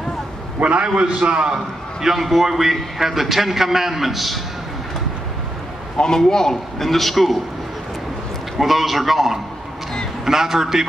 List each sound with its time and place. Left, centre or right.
0.6 s a man's voice: right
2.0 s a man's voice: centre
5.9 s a man's voice: centre
8.5 s a man's voice: centre